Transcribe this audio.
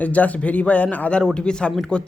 Just verify and Aadhaar OTP submit করতে।